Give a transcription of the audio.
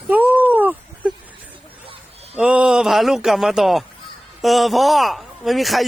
โอ้ พาลูกกลับมาต่อ พ่อ ไม่มีใคร